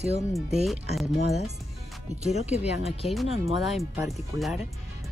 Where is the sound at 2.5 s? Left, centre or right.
Centre.